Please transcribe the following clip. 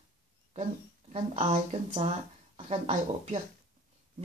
Kan ai kan ca a kan aiawh piak.